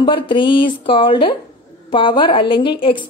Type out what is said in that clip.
Number 3 is called power അല്ലെങ്കിൽ.